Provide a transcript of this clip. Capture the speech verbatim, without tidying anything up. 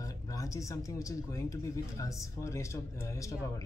Branch is something which is going to be with us for rest of uh, rest of our.